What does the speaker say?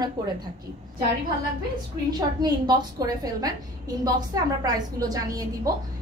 করে থাকি। যারই ভালো লাগবে স্ক্রিনশট নিয়ে ইনবক্স করে ফেলবেন, ইনবক্সে আমরা প্রাইসগুলো জানিয়ে দিব।